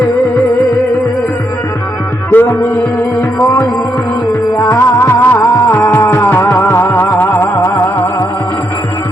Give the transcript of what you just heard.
তুমি মহিয়া।